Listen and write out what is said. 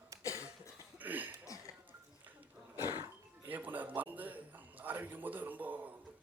இயக்குனர் வந்து ஆரம்பிக்கும் போது ரொம்ப.